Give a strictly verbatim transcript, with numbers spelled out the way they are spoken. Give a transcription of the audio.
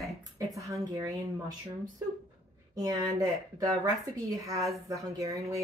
It's a Hungarian mushroom soup. And the recipe has the Hungarian way.